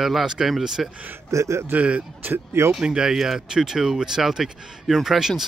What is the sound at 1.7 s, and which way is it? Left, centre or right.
Speech, right.